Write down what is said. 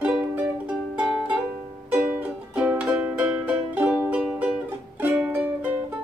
(no speech)